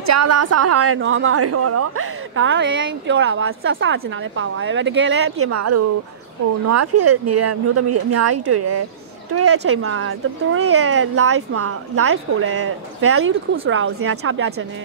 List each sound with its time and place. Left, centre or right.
0.0 s a woman's voice: right